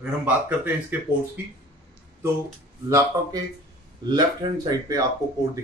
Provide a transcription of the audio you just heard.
अगर हम बात करते हैं इसके पोर्ट्स की, तो लैपटॉप के left hand side पे आपको पोर्ट।